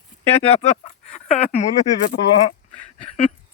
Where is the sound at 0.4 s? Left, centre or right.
Left.